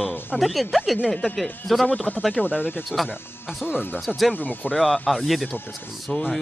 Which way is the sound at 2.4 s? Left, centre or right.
Left.